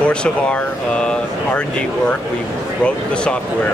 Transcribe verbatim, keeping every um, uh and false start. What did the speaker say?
Course of our uh, R and D work, we wrote the software.